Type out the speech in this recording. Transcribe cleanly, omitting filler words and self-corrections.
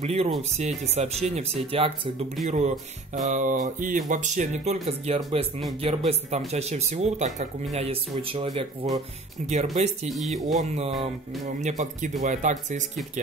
Дублирую все эти сообщения, все эти акции, дублирую. И вообще не только с GearBest, но GearBest там чаще всего, так как у меня есть свой человек в GearBest, и он мне подкидывает акции и скидки.